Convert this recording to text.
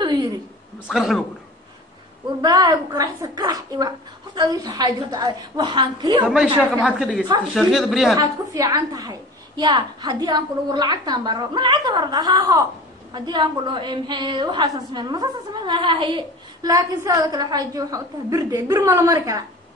Yidhi. Isqarxi buu ku dhahay. Warbaagu qaraxsa qarax iyo wax horta adiga xaaji horta waxaan kaliya. May sheekha, maxaad ka dhegaysatay sheekhyada beryahan? Waxaad ku fiican tahay yaa haddii aan ku dhaho war lacagtaan baan raba, ma lacagta baan rabtaa? Haa ho. Haddii aan ku dhaho maxay ahayd, waxaasaan sameyn, masaasaan sameyn lahaa, haye. Laakiin sidaada kale xaaji waxaa u tahay birde, bir ma la mari karaa.